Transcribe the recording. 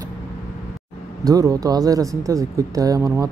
ধুর, অত আজাইরা চিন্তা যে করতে হয় আমার।